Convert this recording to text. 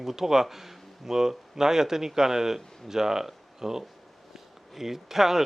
무토가 뭐 나이가 드니까는 이제 이 태양을.